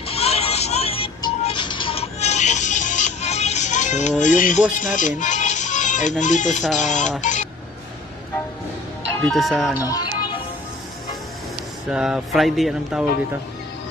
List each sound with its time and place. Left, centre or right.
0.0 s music: left
6.2 s speech: left
9.2 s speech: centre
9.8 s music: centre
11.9 s speech: centre